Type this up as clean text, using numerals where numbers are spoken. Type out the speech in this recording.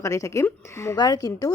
কাটি থাকিম। মুগাৰ কিন্তু।